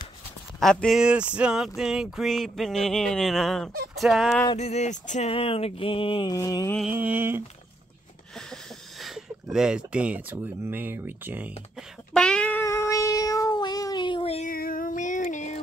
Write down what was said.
I feel something creeping in and I'm tired of this town again. Let's dance with Mary Jane.